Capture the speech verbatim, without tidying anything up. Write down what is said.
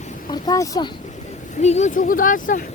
Arkadaşlar, video çok uzarsa.